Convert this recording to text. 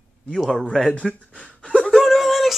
You are red. We're going to Atlantic